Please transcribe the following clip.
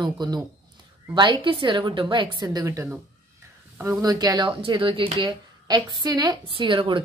നോക്കുന്നു. വൈക്ക് 0 കിട്ടുമ്പോൾ എക്സ് എന്ത് കിട്ടുന്നു? അപ്പൊ നമുക്ക് നോക്കിയാലോ, ചെയ്ത് നോക്കി നോക്കിയേ. എക്സിന് 0 കൊടുക്കുക.